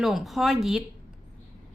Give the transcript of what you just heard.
หลวงพ่อยิด